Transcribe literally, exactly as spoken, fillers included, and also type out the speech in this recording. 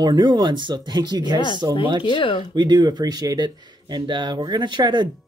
More new ones. So thank you guys so Yes, thank much. you. We do appreciate it. And uh, we're gonna try to